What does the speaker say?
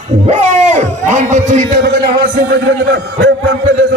Wow, mantap cerita makanya hasil juga umpan pendek.